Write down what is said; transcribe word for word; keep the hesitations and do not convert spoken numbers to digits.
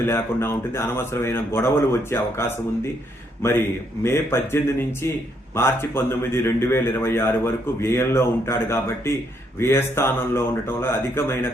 లేకుండా ఉంటుంది. అనవసరమైన గొడవలు వచ్చే అవకాశం ఉంది. మరి మే పద్దెనిమిది నుంచి మార్చి పంతొమ్మిది రెండు వేల ఇరవై ఆరు వరకు వ్యయంలో ఉంటాడు కాబట్టి వ్యయస్థానంలో ఉండటం వల్ల అధికమైన.